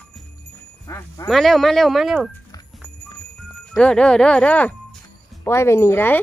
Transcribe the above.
มา มาเร็ว มาเร็ว มาเร็ว เด้อ เด้อ เด้อ เด้อ ปล่อยไว้นี่ได้